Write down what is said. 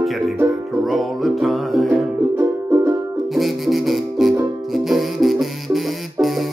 Getting better all the time.